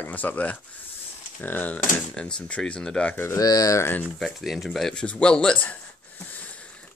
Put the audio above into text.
Darkness up there, and some trees in the dark over there, and back to the engine bay, which is well lit.